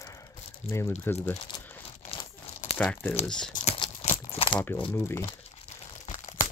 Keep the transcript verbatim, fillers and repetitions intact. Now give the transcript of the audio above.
Mainly because of the fact that it was it's a popular movie.